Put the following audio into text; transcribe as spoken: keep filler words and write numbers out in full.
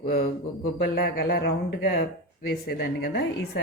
గుబ్బల్లాగా అలా రౌండ్గా వేసేదాన్ని కదా, ఈసారి.